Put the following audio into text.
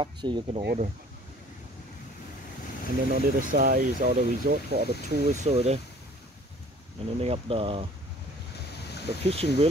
So you can order. And then on the other side is all the resort for all the tourists over there. And then they have the fishing village.